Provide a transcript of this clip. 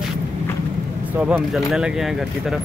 तो अब हम चलने लगे हैं घर की तरफ।